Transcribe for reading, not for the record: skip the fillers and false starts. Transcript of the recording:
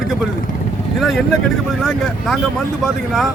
கெடுக்கப்படுது. இதனால் என்ன கெடுக்கப்படுதுன்னா, இங்கே நாங்கள் வந்து பார்த்தீங்கன்னா